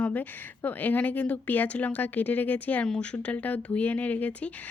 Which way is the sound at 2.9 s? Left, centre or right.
Left.